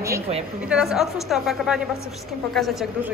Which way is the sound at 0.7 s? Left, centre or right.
Centre.